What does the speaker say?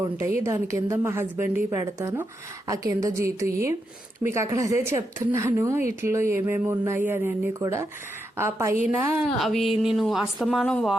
ఉంటాయి. దాని కింద మా హస్బెండ్ పెడతాను, ఆ కింద జీతుయి. మీకు అక్కడ అదే చెప్తున్నాను, ఇట్లో ఏమేమి ఉన్నాయి అని అన్నీ కూడా. ఆ పైన అవి నేను అస్తమానం.